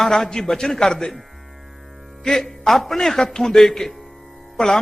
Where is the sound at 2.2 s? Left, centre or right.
Centre.